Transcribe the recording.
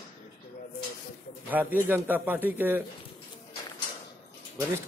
Bharatiya Janata party के वरिष्ठ।